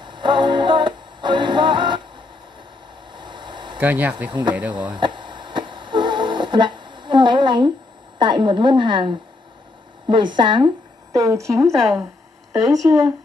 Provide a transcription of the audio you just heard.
Ca nhạc thì không để được rồi. Là máy lấy tại một ngân hàng. Buổi sáng từ 9 giờ tới trưa.